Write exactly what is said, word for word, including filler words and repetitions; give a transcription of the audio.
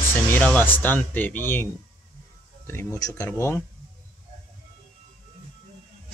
Se mira bastante bien. Tiene mucho carbón.